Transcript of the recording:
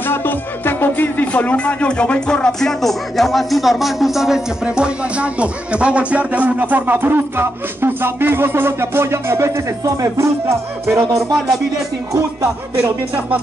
Tengo 15 y solo un año yo vengo rapeando. Y aún así normal, tú sabes, siempre voy ganando. Te voy a golpear de una forma brusca. Tus amigos solo te apoyan y a veces eso me frustra. Pero normal, la vida es injusta. Pero mientras más